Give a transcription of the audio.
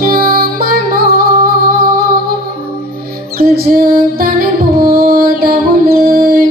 Mano. Kwjwng tani bo dahului.